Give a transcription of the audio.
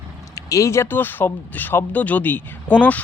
এই জাতীয় শব্দ যদি কোনো।